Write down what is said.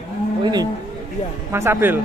Oh ini? Iya. Mas Abil.